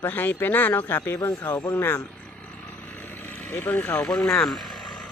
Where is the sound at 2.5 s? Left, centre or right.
Left.